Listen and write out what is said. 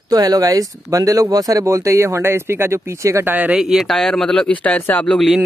तो hello guys, बंदे लोग बहुत सारे बोलते हैं ये होंडा SP का जो पीछे का टायर है, ये टायर मतलब इस टायर से आप लोग लीन।